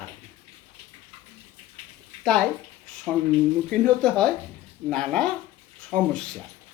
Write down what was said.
তাই সম্মুখীন হতে হয় নানা সমস্যা।